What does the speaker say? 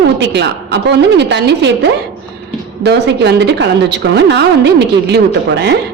ஊற்றிக்கலாம். அப்போ வந்து நீங்கள் தண்ணி சேர்த்து தோசைக்கு வந்துட்டு கலந்து வச்சுக்கோங்க. நான் வந்து இன்னைக்கு இட்லி ஊற்ற போகிறேன்.